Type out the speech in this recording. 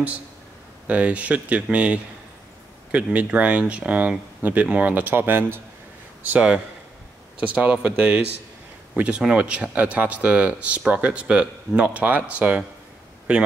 They should give me good mid-range and a bit more on the top end. So to start off with these, we just want to attach the sprockets, but not tight. So pretty